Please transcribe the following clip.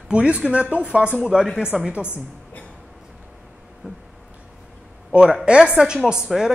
Por isso que não é tão fácil mudar de pensamento assim. Ora, essa é a atmosfera.